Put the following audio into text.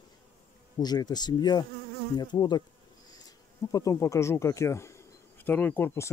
Уже эта семья, не отводок. Ну, потом покажу, как я второй корпус.